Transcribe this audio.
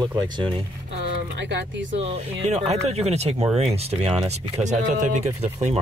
Look like Zuni. I got these little amber. You know, I thought you were going to take more rings, to be honest, because I thought they'd be good for the flea market.